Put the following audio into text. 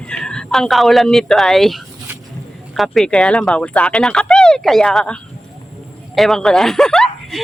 Ang kaulam nito ay kape. Kaya lang bawal sa akin ang kape. Kaya ewan ko na.